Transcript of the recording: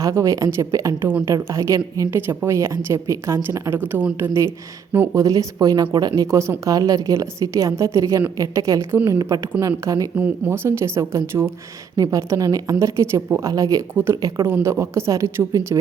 ఆగవే అని చెప్పి అంటూ ఉంటాడు. ఆగాను, ఏంటో చెప్పవయ్యా అని చెప్పి కాంచన అడుగుతూ ఉంటుంది. నువ్వు వదిలేసిపోయినా కూడా నీకోసం కాళ్ళు అరిగేలా సిటీ అంతా తిరిగాను, ఎట్టకేలకు నిన్ను పట్టుకున్నాను. కానీ నువ్వు మోసం చేసావు కంచు. నీ భర్తనని అందరికీ చెప్పు, అలాగే కూతురు ఎక్కడ ఉందో ఒక్కసారి చూపించవే.